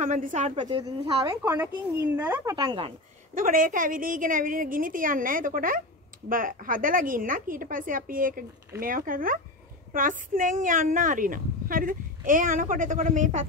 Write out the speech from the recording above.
සම දිශාවට ප්‍රතිවිරුද්ධ දිශාවෙන් කොනකින් ගින්දර පටන් ගන්නවා. එතකොට ඒක ඇවිලීගෙන ඇවිලීගෙන ගිනි තියන්නේ නැහැ. එතකොට හදලා ගින්නක්. ඊට පස්සේ අපි ඒක මේව කරලා රස්නෙන් යන්න අරිනවා. හරිද? ඒ යනකොට එතකොට මේ පැත්ත.